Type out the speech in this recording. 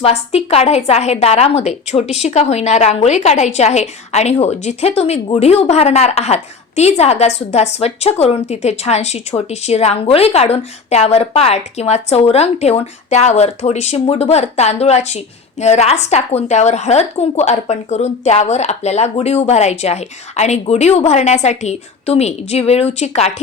स्वास्तिक काढायचं आहे, दारामध्ये छोटीशी का होईना रांगोळी काढायची आहे. आणि हो, जिथे तुम्ही गुढी उभारणार आहात ती जागासुद्धा स्वच्छ करून तिथे छानशी छोटीशी रांगोळी काढून त्यावर पाट किंवा चौरंग ठेवून त्यावर थोडीशी मुठभर तांदूळाची रास टाकून त्यावर हळद कुंकू अर्पण करून त्यावर आपल्याला गुढी उभारायची आहे. आणि गुढी उभारण्यासाठी तुम्ही जी वेळूची काठी